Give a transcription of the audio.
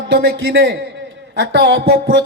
মাধ্যমে কিনে একটা অপপ্রচার।